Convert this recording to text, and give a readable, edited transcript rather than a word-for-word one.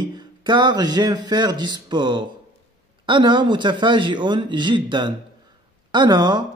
Car j'aime faire du sport. أنا متفاجئ جدا. أنا.